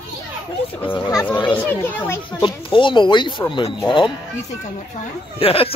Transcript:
What is it with you guys? Get away from him. Pull him away from him, Mom. You think I'm not trying? Yes.